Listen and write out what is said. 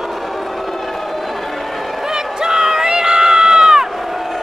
Victoria!